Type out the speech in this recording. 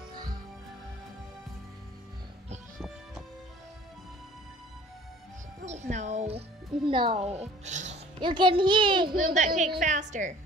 No. No. You can hear. Move that cake faster.